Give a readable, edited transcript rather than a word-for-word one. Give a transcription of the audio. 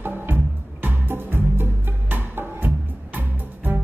(no speech)